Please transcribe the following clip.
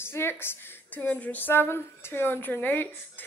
6, 207, 208,